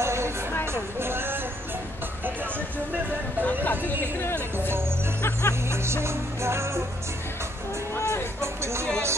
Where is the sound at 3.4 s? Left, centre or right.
Left.